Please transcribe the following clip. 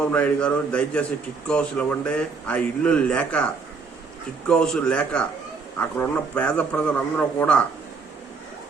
నాయుడు గారు దయచేసి టిడ్కో హౌస్లు ఇవ్వండి. ఆ ఇల్లు లేక, టిడ్కో హౌస్ లేక అక్కడ ఉన్న పేద ప్రజలందరూ కూడా.